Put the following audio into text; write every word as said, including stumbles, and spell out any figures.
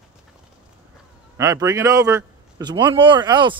All right, bring it over. There's one more, else.